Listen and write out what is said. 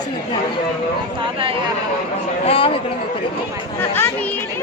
ആ നിൽക്കണം മൂപ്പര്.